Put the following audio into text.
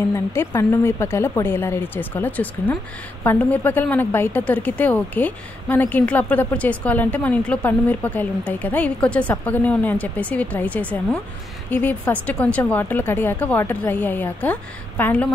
ఏంటంటే పండు మిరపకాయల పొడి ఎలా రెడీ చేసుకోవాలో చూసుకుందాం. పండు మిరపకాయలు మనకు బయట దొరికితే ఓకే, మనకి ఇంట్లో అప్పటికప్పుడు చేసుకోవాలంటే మన ఇంట్లో పండు మిరపకాయలు ఉంటాయి కదా, ఇవి కొంచెం సప్పగానే ఉన్నాయని చెప్పేసి ఇవి ట్రై చేసాము. ఇవి ఫస్ట్ కొంచెం వాటర్లో కడిగాక వాటర్ డ్రై అయ్యాక ప్యాన్లో.